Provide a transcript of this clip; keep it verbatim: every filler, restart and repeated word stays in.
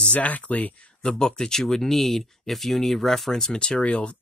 Exactly the book that you would need if you need reference material.